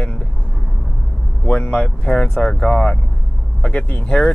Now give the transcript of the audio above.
When my parents are gone. I'll get the inheritance.